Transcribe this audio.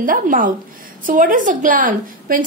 The mouth. So what is the gland? When